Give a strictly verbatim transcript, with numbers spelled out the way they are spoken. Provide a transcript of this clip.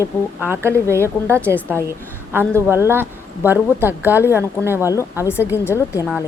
ఆకలి వేయకుండా చేస్తాయి. అందువల్ల బరువు తగ్గాలి అనుకునే వాళ్ళు అవిసె గింజలు తినాలి.